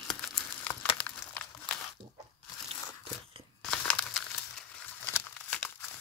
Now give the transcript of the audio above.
Так.